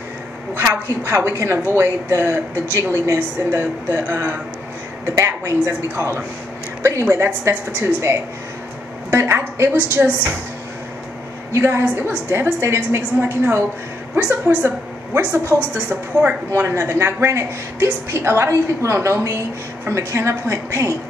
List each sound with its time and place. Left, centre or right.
0.6 s a woman's voice: right
5.7 s a woman's voice: right
7.1 s a woman's voice: right
7.4 s speech: right
11.5 s a woman's voice: right
15.7 s a woman's voice: right
16.5 s speech: right